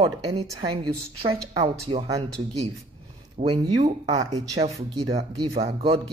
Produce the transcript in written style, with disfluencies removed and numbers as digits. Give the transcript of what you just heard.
anytime you stretch out your hand to give. When you are a cheerful giver, God